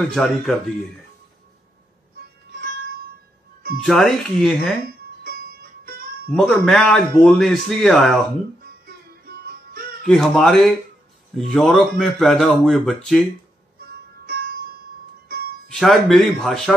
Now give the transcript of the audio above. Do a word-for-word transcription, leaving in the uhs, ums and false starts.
जारी कर दिए हैं, जारी किए हैं। मगर मैं आज बोलने इसलिए आया हूं कि हमारे यूरोप में पैदा हुए बच्चे शायद मेरी भाषा।